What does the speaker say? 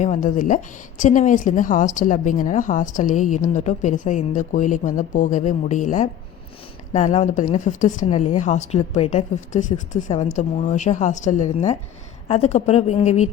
வந்ததில்லை. சின்ன வயசுலேருந்து ஹாஸ்டல் அப்படிங்கிறனால ஹாஸ்டல்லையே இருந்துட்டோம். பெருசாக எந்த கோயிலுக்கு வந்து போகவே முடியல. நான்லாம் வந்து பார்த்திங்கன்னா ஃபிஃப்த்து ஸ்டாண்டர்ட்லேயே ஹாஸ்டலுக்கு போயிட்டேன். Fifth, sixth, seventh 3 வருஷம் ஹாஸ்டலில் இருந்தேன். அதுக்கப்புறம் எங்கள் வீட்டு.